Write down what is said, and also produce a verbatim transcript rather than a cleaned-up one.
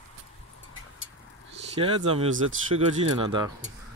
Siedzą już ze trzy godziny na dachu.